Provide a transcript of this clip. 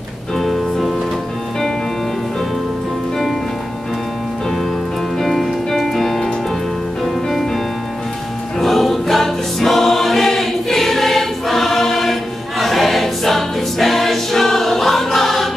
Woke up this morning feeling fine. I had something special on my